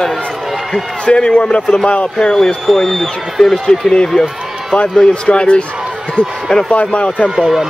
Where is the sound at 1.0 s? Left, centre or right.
Left.